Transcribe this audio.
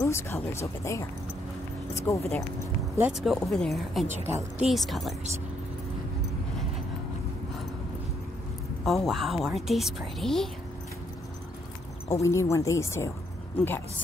Those colors over there. Let's go over there. Let's go over there and check out these colors. Oh, wow. Aren't these pretty? Oh, we need one of these too. Okay.